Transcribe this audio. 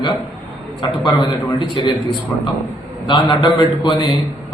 చట్టపరమైనటువంటి చర్యలు తీసుకుంటాం. దాన్ని అడ్డం పెట్టుకొని.